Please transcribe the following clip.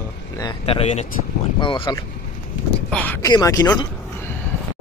Nah, está re bien esto. Bueno, vamos a bajarlo. ¡Ah, qué maquinón!